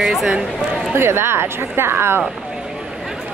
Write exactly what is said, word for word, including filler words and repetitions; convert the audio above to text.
And look at that, check that out.